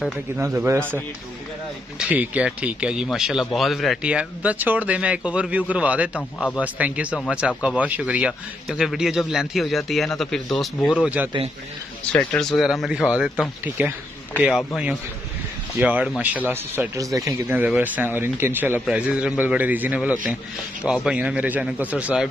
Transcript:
सकते हैं कितना ज़बरदस्त है। ठीक है, ठीक है जी, माशाल्लाह बहुत वैरायटी है। बस छोड़ दे, मैं एक ओवरव्यू करवा देता हूँ आप बस। Thank you so much, आपका बहुत शुक्रिया, क्योंकि वीडियो जब लेंथी हो जाती है ना तो फिर दोस्त बोर हो जाते हैं। स्वेटर्स वगैरह मैं दिखा देता हूँ, ठीक है, कि आप भाइयों यार माशाल्लाह से स्वेटर्स देखें कितने ज़बरदस्त हैं और इनके इंशाल्लाह प्राइसेस बड़े रीजनेबल होते हैं। तो आप भाइयों ने मेरे चैनल को सब्सक्राइब।